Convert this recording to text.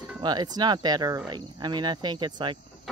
Well, it's not that early. I mean, I think it's like